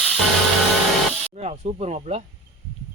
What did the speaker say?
Super மாப்பிள்ள.